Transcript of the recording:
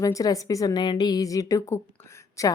మంచి రెసిపీస్ ఉన్నాయండి. Easy to cook.